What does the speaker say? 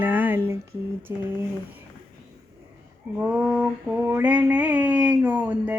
લાલ કી જય. ગોકુળને ગોંદ.